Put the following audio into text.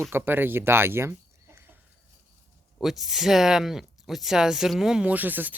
Курка переїдає. Оце зерно може.